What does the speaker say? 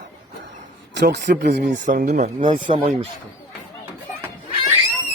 Çok sürpriz bir insanım değil mi? Neyse oyum işte.